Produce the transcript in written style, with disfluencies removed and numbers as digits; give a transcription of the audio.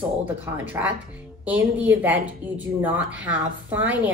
Sold the contract in the event you do not have financing.